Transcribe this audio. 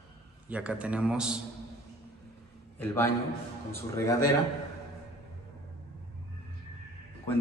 Y acá tenemos el baño con su regadera.